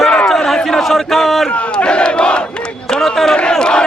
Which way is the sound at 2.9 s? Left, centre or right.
Centre.